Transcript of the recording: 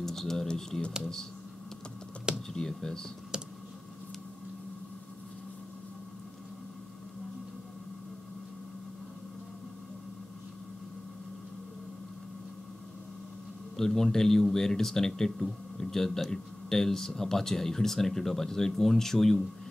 User HDFS, HDFS. So it won't tell you where it is connected to. It tells Apache Hive it is connected to Apache. So it won't show you.